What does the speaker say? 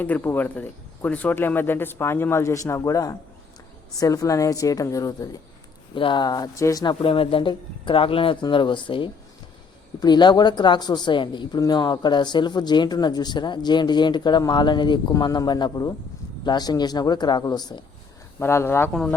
Grip పడుతుంది. కొన్ని చోట్ల ఏమైందంటే స్పాంజ్ మాల్ చేసినా కూడా సెల్ఫ్లు అనేవి చేయటం జరుగుతుంది. ఇలా చేసినప్పుడు ఏమైందంటే క్రాకులు అనేవి తొందరగా వస్తాయి. ఇప్పుడు ఇలా కూడా క్రాక్స్ వస్తాయండి. ఇప్పుడు మేము అక్కడ సెల్ఫ్ జాయింట్ ఉన్నది చూసారా, జాయింట్ కూడా మాల్ అనేది ఎక్కువ మందం పడినప్పుడు ప్లాస్టింగ్ చేసినా కూడా క్రాకులు వస్తాయి. మరి అలా రాకుండా.